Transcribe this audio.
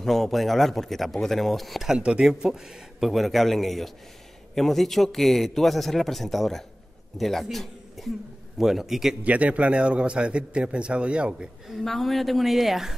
No pueden hablar porque tampoco tenemos tanto tiempo, pues bueno, que hablen ellos. Hemos dicho que tú vas a ser la presentadora del acto. Sí. Bueno, ¿y que ya tienes planeado lo que vas a decir? ¿Tienes pensado ya o qué? Más o menos tengo una idea.